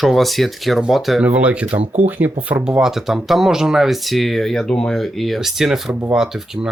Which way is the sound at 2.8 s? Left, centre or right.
Centre.